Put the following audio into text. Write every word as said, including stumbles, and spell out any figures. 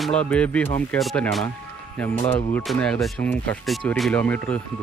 നമ്മളെ baby home care തന്നെയാണ്. നമ്മളെ വീട്ടിൽ നിന്ന് ഏകദേശം കഷ്ടിച്ച് ഒരു കിലോമീറ്റർ.